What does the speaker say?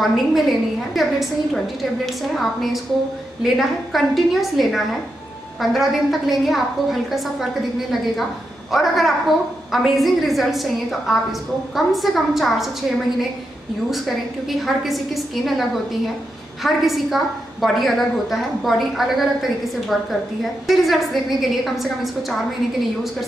Morning में लेनी है। टेबलेट्स नहीं, 20 टेबलेट्स हैं। आपने इसको लेना है, कंटिन्यूस लेना है। 15 दिन तक लेंगे, आपको हल्का सा फ़र्क दिखने लगेगा। और अगर आपको अमेजिंग रिजल्ट चाहिए तो आप इसको कम से कम 4 से 6 महीने यूज़ करें, क्योंकि हर किसी की स्किन अलग होती है, हर किसी का बॉडी अलग होता है, बॉडी अलग अलग तरीके से वर्क करती है। रिजल्ट्स देखने के लिए कम से कम इसको 4 महीने के लिए यूज़ कर।